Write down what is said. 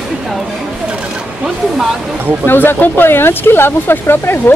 Hospital, né? Quanto mato. Não, os acompanhantes que lavam suas próprias roupas.